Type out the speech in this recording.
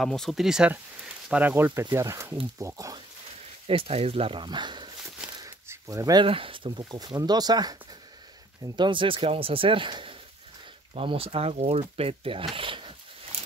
Vamos a utilizar para golpetear un poco. Esta es la rama. Si pueden ver, está un poco frondosa. Entonces, ¿qué vamos a hacer? Vamos a golpetear.